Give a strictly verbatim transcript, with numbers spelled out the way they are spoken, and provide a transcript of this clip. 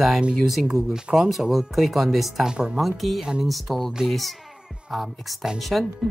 I'm using Google Chrome, so we'll click on this Tampermonkey and install this um, extension.